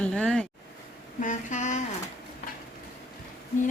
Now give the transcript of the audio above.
เลย มาค่ะ นี่